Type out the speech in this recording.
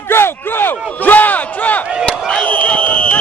Go, go! Drive, drive!